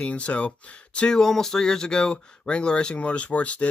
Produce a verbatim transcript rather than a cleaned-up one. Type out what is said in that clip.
So two, almost three years ago, Wrangler Racing Motorsports did.